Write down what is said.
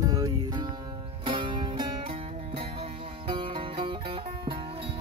Ayrı.